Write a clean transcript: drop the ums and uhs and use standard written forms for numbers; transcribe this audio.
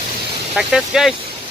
Success guys.